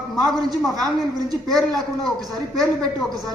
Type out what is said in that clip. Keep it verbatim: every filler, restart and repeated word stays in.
మా గురించి, మా ఫ్యామిలీ గురించి పేర్లు లేకుండా ఒకసారి, పేర్లు పెట్టి ఒకసారి.